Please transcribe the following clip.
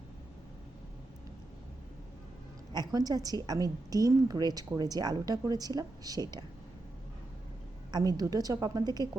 এখন যাচ্ছি আমি ডিম গ্রেট করে যে আলুটা করেছিলাম সেটা। আমি দুটো চপ আপনাদেরকে।